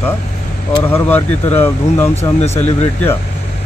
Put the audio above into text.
था और हर बार की तरह धूमधाम से हमने सेलिब्रेट किया।